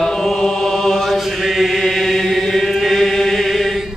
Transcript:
ܘܫܠܝܚܝ.